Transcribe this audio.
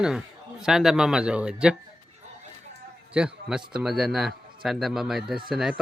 સાંદા મામા જોવે જો જો મસ્ત મજાના સાંદા મામાએ દર્શન આપ્યા.